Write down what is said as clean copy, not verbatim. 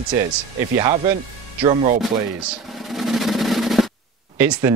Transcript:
It is. If you haven't, drum roll please. It's the